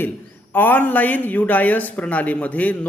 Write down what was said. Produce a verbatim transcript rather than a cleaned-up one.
Online UDISE प्रणालीमध्ये.